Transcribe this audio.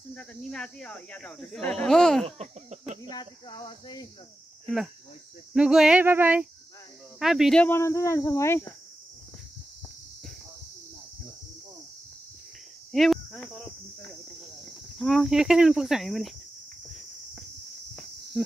हो। ल लु गएँ है, बाई बाई। भिडियो बनाउँदै जान्छु म है। ए एकैछिन पुग्छ हामी पनि।